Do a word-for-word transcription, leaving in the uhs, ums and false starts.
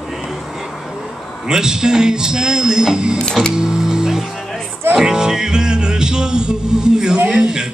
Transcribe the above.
Mustang Sally, guess you better slow your